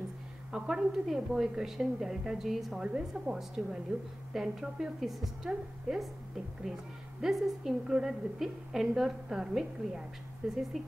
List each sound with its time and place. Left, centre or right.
0.5 s a woman's voice: centre
2.8 s a woman's voice: centre
3.1 s a woman's voice: centre